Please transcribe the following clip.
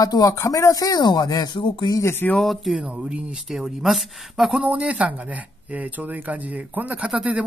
あとはカメラ性能がね、すごくいいですよっていうのを売りにしております。まあ、このお姉さんがね、ちょうどいい感じで、こんな片手で